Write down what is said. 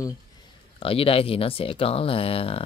Ở dưới đây thì nó sẽ có là.